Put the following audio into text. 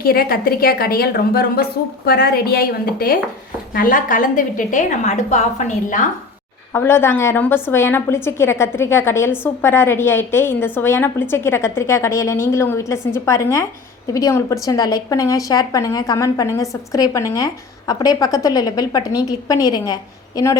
கீரை கத்திரிக்காய் கடையல் ரொம்ப ரொம்ப சூப்பராக ரெடியாகி வந்துட்டு நல்லா கலந்து விட்டுட்டு நம்ம அடுப்பை ஆஃப் பண்ணிடலாம். அவ்வளோதாங்க, ரொம்ப சுவையான புளிச்சக்கீரை கத்திரிக்காய் கடையல் சூப்பராக ரெடி ஆகிட்டு. இந்த சுவையான புளிச்சக்கீரை கத்திரிக்காய் கடையலை நீங்களும் உங்கள் வீட்டில் செஞ்சு பாருங்கள். இந்த வீடியோ உங்களுக்கு பிடிச்சிருந்தா லைக் பண்ணுங்கள், ஷேர் பண்ணுங்கள், கமெண்ட் பண்ணுங்கள், சப்ஸ்கிரைப் பண்ணுங்கள். அப்படியே பக்கத்தில் உள்ள பெல் பட்டனையும் கிளிக் பண்ணிடுங்க. என்னோட.